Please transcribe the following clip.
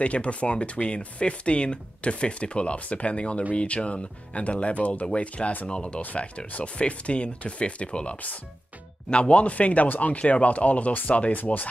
They can perform between 15 to 50 pull-ups, depending on the region and the level, the weight class, and all of those factors. So 15 to 50 pull-ups. Now, one thing that was unclear about all of those studies was